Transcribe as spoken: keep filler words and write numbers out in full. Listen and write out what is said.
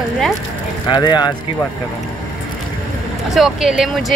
बोल रहा है? अरे आज की बात कर रहा हूँ। सो अकेले मुझे।